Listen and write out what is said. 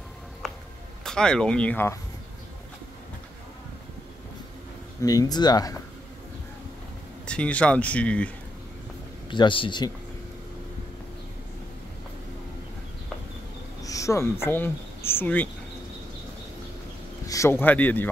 泰隆银行，名字啊，听上去比较喜庆。顺丰速运，收快递的地方。